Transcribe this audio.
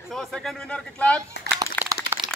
So second winner కి clap.